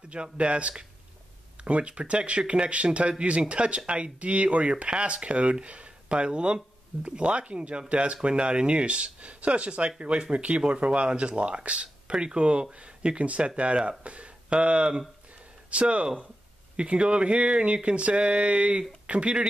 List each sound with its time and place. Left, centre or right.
0.1 s speech: right